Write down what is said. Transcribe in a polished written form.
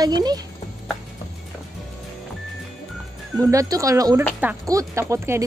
Lagi nih. Bunda tuh kalau udah takut, takut kayak di.